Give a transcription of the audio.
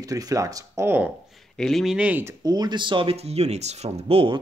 Victory flags or eliminate all the Soviet units from the board.